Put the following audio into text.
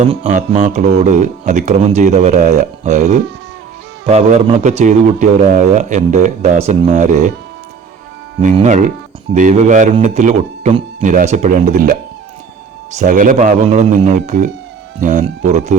ആത്മാക്കളോട് അതിക്രമം ചെയ്തവരായ, അതായത് പാപകർമ്മങ്ങളൊക്കെ ചെയ്തു കൂട്ടിയവരായ എന്റെ ദാസന്മാരെ, നിങ്ങൾ ദൈവകാരുണ്യത്തിൽ ഒട്ടും നിരാശപ്പെടേണ്ടതില്ല. സകല പാപങ്ങളും നിങ്ങൾക്ക് ഞാൻ പുറത്തു.